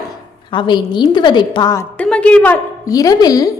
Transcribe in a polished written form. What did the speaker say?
அவை நீந்துவதை பார்த்து மகிழ்வாள். இரவில்